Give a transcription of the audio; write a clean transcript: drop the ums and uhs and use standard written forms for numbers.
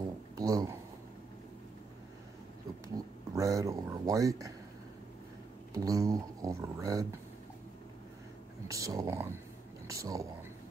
Blue. Red over white, blue over red, and so on and so on.